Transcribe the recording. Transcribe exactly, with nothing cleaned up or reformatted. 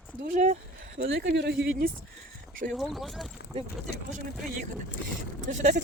Дуже велика вірогідність, що його може не бути, він може не приїхати. Ще десять.